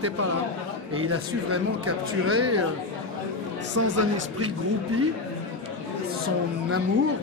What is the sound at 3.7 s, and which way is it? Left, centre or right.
Speech, right.